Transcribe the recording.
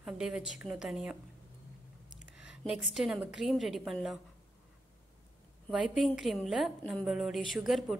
அப்படியே வச்சுக்கணும் தனியாக. நெக்ஸ்ட்டு நம்ம க்ரீம் ரெடி பண்ணலாம். வைப்பிங் க்ரீமில் நம்மளுடைய சுகர் போட்டு.